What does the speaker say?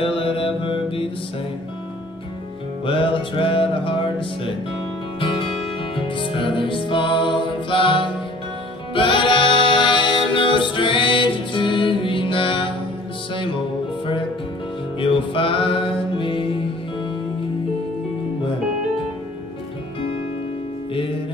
Will it ever be the same? Well, it's rather hard to say, 'cause feathers fall and fly, but I am no stranger to you now. The same old friend, you'll find me when it